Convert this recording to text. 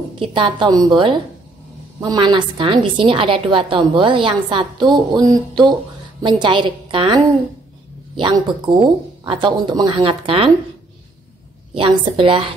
Kita tombol memanaskan. Di sini ada dua tombol, yang satu untuk mencairkan yang beku atau untuk menghangatkan, yang sebelah.